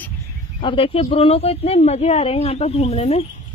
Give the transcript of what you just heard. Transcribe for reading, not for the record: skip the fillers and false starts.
अब देखिए ब्रूनो को इतने मजे आ रहे हैं यहाँ पर घूमने में।